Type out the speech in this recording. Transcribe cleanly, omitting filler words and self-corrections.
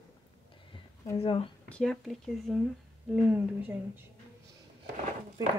Mas, ó, que apliquezinho lindo, gente. Vou pegar.